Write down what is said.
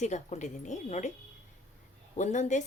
ಮಿಕ್ಸಿಗೆ ಹಾಕ್ಕೊಂಡಿದ್ದೀನಿ ನೋಡಿ. ಒಂದೊಂದೇ.